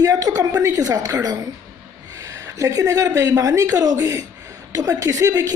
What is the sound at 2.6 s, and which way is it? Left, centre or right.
Speech, right.